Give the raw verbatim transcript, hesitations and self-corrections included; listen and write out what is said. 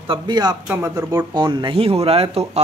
तब भी आपका मदरबोर्ड ऑन नहीं हो रहा है तो।